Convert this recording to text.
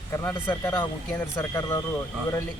ಕರ್ನಾಟಕ ಸರ್ಕಾರ ಹಾಗೂ ಕೇಂದ್ರ ಸರ್ಕಾರದವರು ಇವರಲ್ಲಿ.